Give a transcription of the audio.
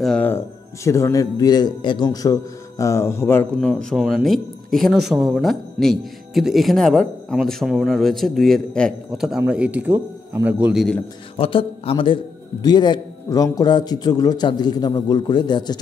সে ধরনের 2-এর 1 অংশ হবার কোনো সম্ভাবনা নেই, এখানেও সম্ভাবনা নেই, কিন্তু এখানে আবার আমাদের সম্ভাবনা রয়েছে 2-এর 1, অর্থাৎ আমরা এটিকেও আমরা গোল দিয়ে দিলাম। অর্থাৎ আমাদের 2-এর 1 রং করা চিত্রগুলোর চারদিকে কিন্তু আমরা গোল করে দেওয়ার চেষ্টা।